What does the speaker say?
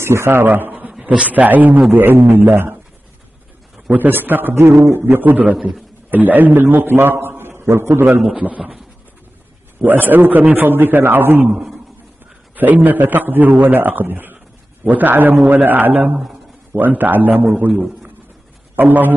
الاستخارة تستعين بعلم الله وتستقدر بقدرته، العلم المطلق والقدرة المطلقة. وأسألك من فضلك العظيم، فإنك تقدر ولا أقدر، وتعلم ولا أعلم، وأنت علام الغيوب. اللهم.